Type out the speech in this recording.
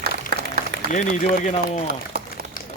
ಏನು ಇದುವರೆಗೆ ನಾವು.